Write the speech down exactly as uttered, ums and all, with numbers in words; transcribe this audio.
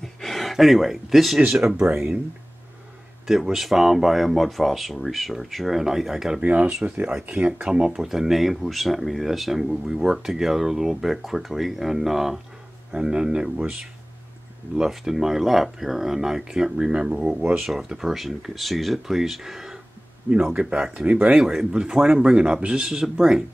Anyway, this is a brain that was found by a mud fossil researcher, and I, I gotta be honest with you, I can't come up with a name who sent me this, and we worked together a little bit quickly, and, uh, and then it was left in my lap here, and I can't remember who it was, so if the person sees it, please, you know, get back to me. But anyway, the point I'm bringing up is this is a brain.